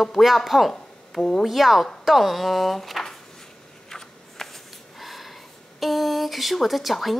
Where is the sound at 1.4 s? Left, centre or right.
Centre.